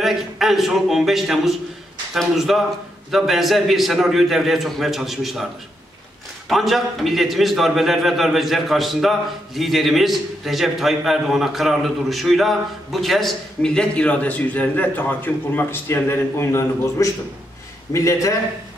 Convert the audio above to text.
En son 15 Temmuz'da da benzer bir senaryoyu devreye sokmaya çalışmışlardır. Ancak milletimiz darbeler ve darbeciler karşısında liderimiz Recep Tayyip Erdoğan'a kararlı duruşuyla bu kez millet iradesi üzerinde tahakküm kurmak isteyenlerin oyunlarını bozmuştur. Millete